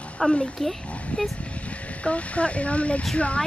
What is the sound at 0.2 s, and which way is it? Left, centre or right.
Speech, left.